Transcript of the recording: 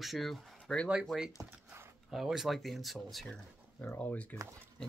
Shoe, very lightweight. I always like the insoles here. They're always good. And